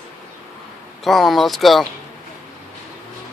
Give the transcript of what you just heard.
Come on, Mama, let's go.